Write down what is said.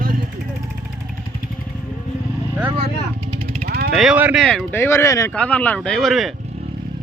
డ్రైవర్నే నువ్వు, డ్రైవర్వే, నేను కాదనలా, నువ్వు డ్రైవర్వే.